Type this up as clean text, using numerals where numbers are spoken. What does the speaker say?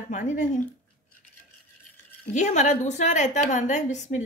रहीम। ये हमारा दूसरा रायता बन रहा है।